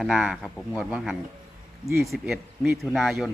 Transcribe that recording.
นาครับผมงวดวังหัน 21 มิถุนายน